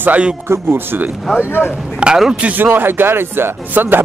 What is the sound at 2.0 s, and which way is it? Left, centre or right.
Speech, right.